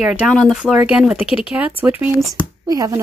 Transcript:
We are down on the floor again with the kitty cats, which means we have another.